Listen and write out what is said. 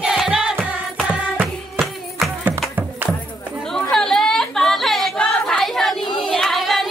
दुःखले पालेको भाइ हो नि।